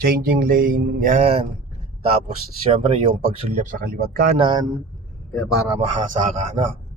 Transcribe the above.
Changing lane, yan. Tapos, siyempre, yung pagsulyap sa kaliwa't kanan, kaya para mahasa ka, no?